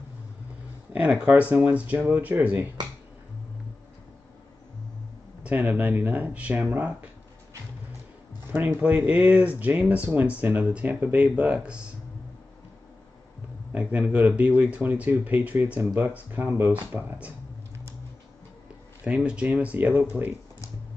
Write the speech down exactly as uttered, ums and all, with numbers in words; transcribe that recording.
And a Carson Wentz jumbo jersey. ten of ninety-nine, Shamrock. Printing plate is Jameis Winston of the Tampa Bay Bucs. That's gonna go to B Wig twenty-two, Patriots and Bucks combo spot. Famous Jameis yellow plate.